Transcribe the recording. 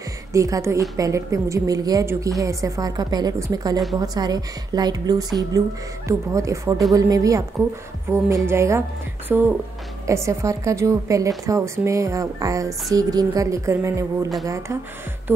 देखा तो एक पैलेट पे मुझे मिल गया जो कि है SFR का पैलेट। उसमें कलर बहुत सारे, light blue, सी ब्लू, तो बहुत अफोर्डेबल में भी आपको वो मिल जाएगा। सो SFR का जो पैलेट था उसमें सी ग्रीन का लेकर मैंने वो लगाया था। तो।